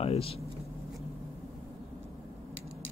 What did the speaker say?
Is.